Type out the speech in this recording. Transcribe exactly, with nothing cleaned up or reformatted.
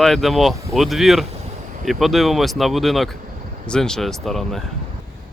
Зайдемо у двір і подивимось на будинок з іншої сторони.